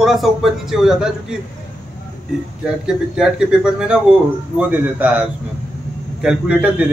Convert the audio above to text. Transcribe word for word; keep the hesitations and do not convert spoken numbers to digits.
थोड़ा सा ऊपर नीचे हो जाता है, क्योंकि कैट के कैट के पेपर में ना वो वो दे देता है, उसमें कैलकुलेटर दे।